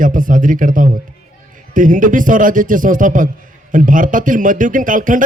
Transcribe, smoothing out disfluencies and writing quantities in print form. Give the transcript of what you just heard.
आपण साजरी करत आहोत. ते हिंदवी स्वराज्याचे संस्थापक आणि भारतातील मध्ययुगीन कालखंड.